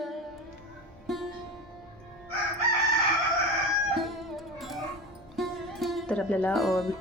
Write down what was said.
तर आपल्याला.